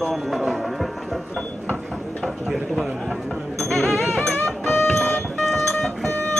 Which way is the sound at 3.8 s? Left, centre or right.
Centre.